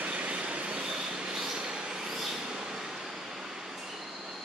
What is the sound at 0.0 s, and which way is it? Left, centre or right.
Train, right.